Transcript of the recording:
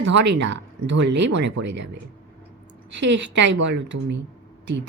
ধরে না, ধরলেই মনে পড়ে যাবে। শেষটাই বলো তুমি।